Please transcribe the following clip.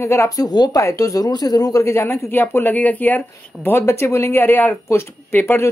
अगर आपसे हो पाए तो ज़रूर से ज़रूर करके जाना, क्योंकि आपको लगेगा कि यार बहुत बच्चे बोलेंगे अरे यार क्वेश्चन पेपर जो।